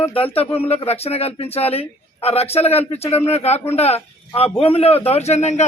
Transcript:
దళిత భూములకు రక్షణ కల్పించాలి. ఆ రక్షణ కల్పించడమే కాకుండా ఆ భూమిలో దౌర్జన్యంగా.